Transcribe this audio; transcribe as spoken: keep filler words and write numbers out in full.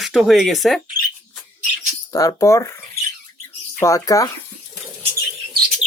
নষ্ট হয়ে গেছে। তারপর ফাঁকা।